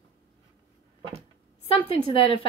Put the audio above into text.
Something to that effect.